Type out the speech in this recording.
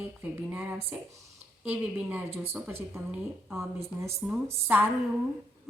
એક વેબિનાર આવશે. એ વેબિનાર જોશો પછી તમને બિઝનેસનું સારું એવું.